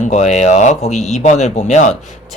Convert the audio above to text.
거예요. 거기 2번을 보면.